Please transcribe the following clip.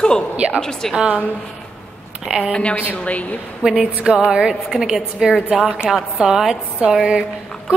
Cool. Yeah. Interesting. And now we need to leave. We need to go. It's going to get very dark outside, so.